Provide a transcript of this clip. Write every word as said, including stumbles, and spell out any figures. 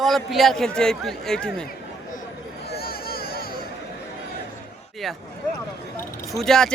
ভালো প্লেয়ার খেলছে এই এই টিমে। সুজা আছে।